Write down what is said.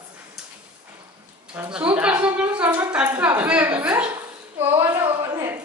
Super சூப்பர்னு சொல்ற தட்டுல அப்படியே இருக்குது. ஒவ்வொன்று ஒவ்வொன்று.